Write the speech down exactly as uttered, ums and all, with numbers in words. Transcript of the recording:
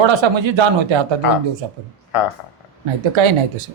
थोडासा म्हणजे जाणवते आता दोन दिवसापूर्वी. हा हा हा नाही तर काही नाही तसं.